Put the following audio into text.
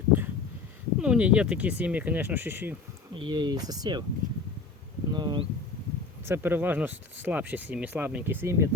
Ну, ні, є такі сім'ї, звісно, що ще є і засів. Но це переважно слабші сім'ї, слабенькі сім'ї.